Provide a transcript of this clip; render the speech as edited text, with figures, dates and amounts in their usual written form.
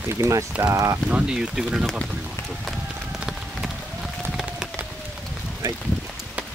できました。なんで言ってくれなかったの今ちょっと。はい。